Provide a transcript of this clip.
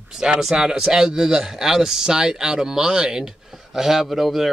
It's out of sight, out of mind. I have it over there.